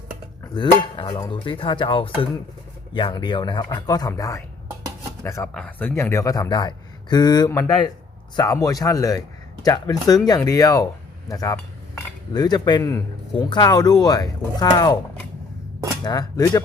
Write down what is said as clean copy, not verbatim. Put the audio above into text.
หรือลองดูซิถ้าจะเอาซึ้งอย่างเดียวนะครับก็ทำได้ นะครับซึ้งอย่างเดียวก็ทำได้ คือมันได้3เวอร์ชันเลย จะเป็นซึ้งอย่างเดียวนะครับ หรือจะเป็นหุงข้าวด้วยหุงข้าว นะหรือจะ